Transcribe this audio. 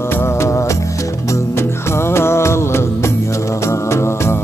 Menghalangnya.